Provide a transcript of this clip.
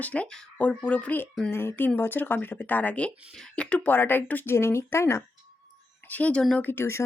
আসলে ওর পুরোপুরি 3 বছর কমপ্লিট হবে, তার আগে একটু পড়াটা একটু জেনে নিক, তাই না? সেই জন্য ওকে টিউশন।